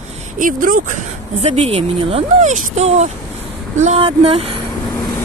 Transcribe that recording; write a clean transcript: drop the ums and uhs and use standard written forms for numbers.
И вдруг забеременела. Ну и что? Ладно.